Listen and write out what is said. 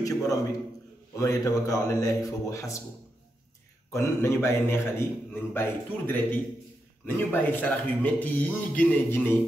Ci borom bi, wa man yatawakkal ala llaahi fa huwa xasbu. Kon nañu bàyyi neexal yi, nañu bàyyi tuur deret yi, nañu bàyyi sarax yu metti yi ñuy génnee jinne yi.